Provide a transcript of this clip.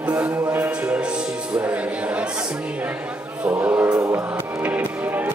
That white dress she's wearing, haven't seen her for a while.